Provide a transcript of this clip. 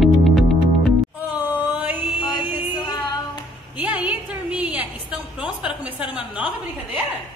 Oi! Oi, pessoal! E aí, turminha, estão prontos para começar uma nova brincadeira?